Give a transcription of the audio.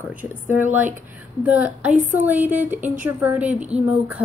Cockroaches. They're like the isolated, introverted emo